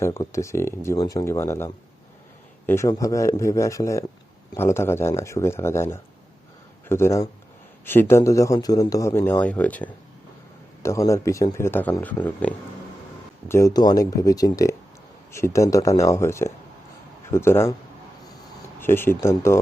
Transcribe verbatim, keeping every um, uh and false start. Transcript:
করতেছি, জীবনসঙ্গী বানালাম, এসব ভাবে ভেবে আসলে ভালো থাকা যায় না, সুখে থাকা যায় না। সুতরাং সিদ্ধান্ত যখন চূড়ান্তভাবে নেওয়াই হয়েছে, তখন আর পিছন ফিরে তাকানোর সুযোগ নেই। যেহেতু অনেক ভেবেচিন্তে সিদ্ধান্তটা নেওয়া হয়েছে, সুতরাং সেই সিদ্ধান্ত।